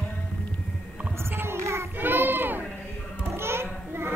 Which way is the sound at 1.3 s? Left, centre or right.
Right.